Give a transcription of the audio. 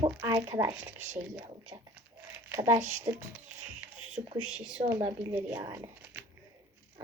Bu arkadaşlık şeyi olacak. Arkadaşlık squishy'si olabilir yani.